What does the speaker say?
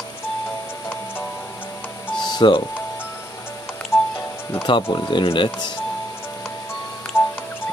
So, the top one is internet.